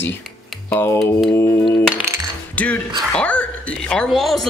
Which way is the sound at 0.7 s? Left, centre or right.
Left.